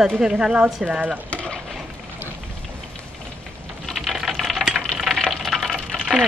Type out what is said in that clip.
就可以给它捞起来了。现在。